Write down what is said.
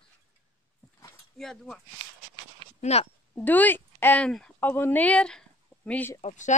Ja, doe maar. Nou, doei en abonneer op zijn.